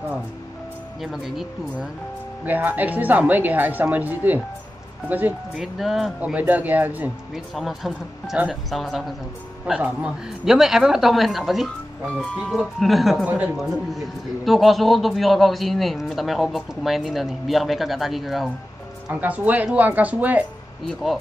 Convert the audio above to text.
Oh. Ya emang kayak gitu kan. GHX ini sama ya, GHX sama di situ ya? Bukan sih? Beda. Oh, beda GHX nya. Beda, sama-sama. Bercanda, sama-sama sama. Oh, sama. Dia main FF atau main apa sih? Nggak ngerti gua. Pokoknya di mana gitu. Tuh kau suruh tuh viewer kau kesini nih, minta main Roblox tuh ku mainin dah nih, biar mereka gak tagih ke kau. Angka suwe tuh, angka suwe. Iya kok.